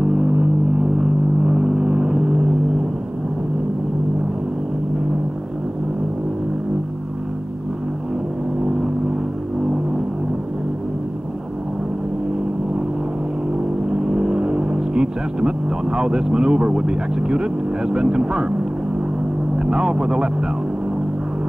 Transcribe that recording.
Skeet's estimate on how this maneuver would be executed has been confirmed. And now for the letdown.